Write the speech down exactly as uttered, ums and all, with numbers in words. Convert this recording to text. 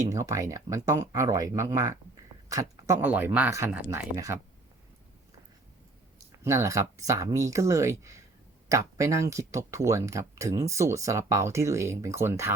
กินเข้าไปเนี่ยมันต้องอร่อยมากๆต้องอร่อยมากขนาดไหนนะครับ นั่นแหละครับ สามีก็เลย กลับไปนั่งคิดทบทวนครับถึงสูตรซาลาเปาที่ตัวเองเป็นคนท